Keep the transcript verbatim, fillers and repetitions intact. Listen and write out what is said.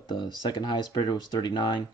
The second highest bidder was thirty-nine.